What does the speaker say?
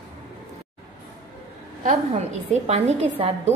अब हम इसे पानी के साथ 2